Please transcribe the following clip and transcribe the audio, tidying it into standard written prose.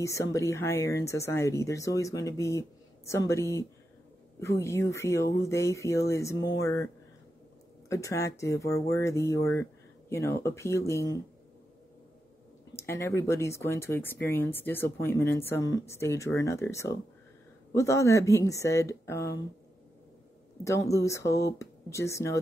Somebody higher in society. There's always going to be somebody who you feel, who they feel is more attractive or worthy or, you know, appealing. And everybody's going to experience disappointment in some stage or another. So with all that being said, don't lose hope. Just know